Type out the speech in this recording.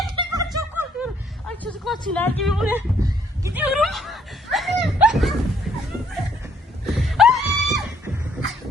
Çok korkuyorum. Ay çocuklar tünel gibi bu ne? Gidiyorum.